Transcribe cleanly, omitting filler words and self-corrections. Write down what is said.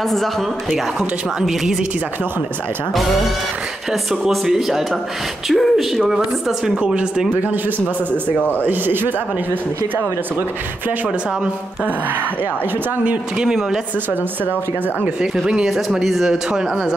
Ganzen Sachen. Digga, guckt euch mal an, wie riesig dieser Knochen ist, Alter. Der ist so groß wie ich, Alter. Tschüss, Junge, was ist das für ein komisches Ding? Ich will gar nicht wissen, was das ist, Digga. Ich will es einfach nicht wissen. Ich leg's einfach wieder zurück. Flash wollte es haben. Ja, ich würde sagen, die geben wir mal letztes, weil sonst ist er darauf die ganze Zeit angefickt. Wir bringen jetzt erstmal diese tollen anderen Sachen.